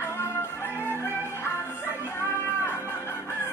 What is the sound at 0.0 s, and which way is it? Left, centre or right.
Music, left.